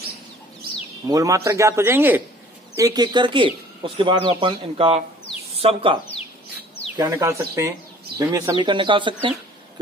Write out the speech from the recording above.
मोल मात्रक ज्ञात हो जाएंगे एक एक करके। उसके बाद में अपन इनका सबका क्या निकाल सकते हैं, विमीय समीकरण निकाल सकते हैं।